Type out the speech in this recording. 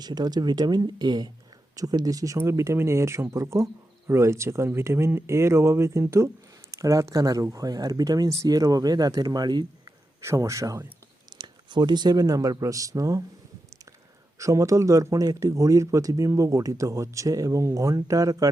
সেটা হচ্ছে vitamin A. চোখের দৃষ্টির সঙ্গে ভিটামিন এ এর সম্পর্ক রয়েছে, কারণ ভিটামিন এ এর অভাবে কিন্তু রাতকানা রোগ হয়, আর ভিটামিন সি এর অভাবে দাঁতের মাড়ির সমস্যা হয়। 47 নাম্বার প্রশ্ন, সমতল দর্পণে একটি ঘড়ির প্রতিবিম্ব গঠিত হচ্ছে এবং ঘন্টার।